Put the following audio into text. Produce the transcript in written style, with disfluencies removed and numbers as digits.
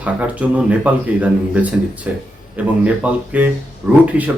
থাকার জন্য নেপালকে ইদানিং বেছে নিচ্ছে এবং নেপালকে রুট হিসেবে।